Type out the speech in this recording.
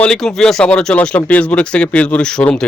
আলাইকুম ভিউয়ার্স, আবারও চলে আসলাম পিএস বুটিক্স থেকে, PS boutiques showroom থেকে।